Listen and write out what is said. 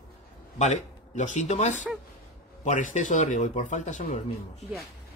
Vale, los síntomas por exceso de riego y por falta son los mismos. Ya.